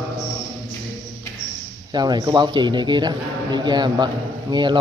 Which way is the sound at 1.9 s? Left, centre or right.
Centre.